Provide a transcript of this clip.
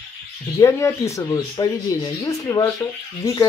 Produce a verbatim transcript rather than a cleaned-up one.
Где они описывают поведение, если ваша дикая